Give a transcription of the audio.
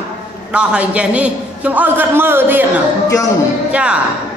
ដោះហើយចេះនេះខ្ញុំអោយគាត់មើលទៀតណា អញ្ចឹង ចា។